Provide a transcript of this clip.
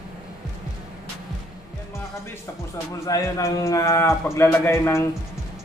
Yan mga kabis, tapos na po tayo ng paglalagay ng